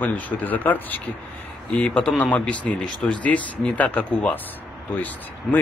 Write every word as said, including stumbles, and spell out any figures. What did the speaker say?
Поняли, что это за карточки. И потом нам объяснили, что здесь не так, как у вас. То есть мы